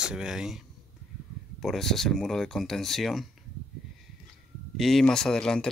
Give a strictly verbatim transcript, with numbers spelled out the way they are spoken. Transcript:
Se ve ahí. Por eso es el muro de contención. Y más adelante.